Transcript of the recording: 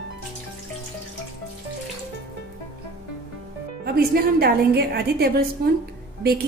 अब इसमें हम डालेंगे आधी टेबलस्पून बेकिंग।